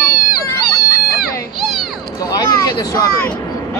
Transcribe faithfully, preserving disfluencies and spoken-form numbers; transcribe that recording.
Okay. So I'm gonna get the strawberry.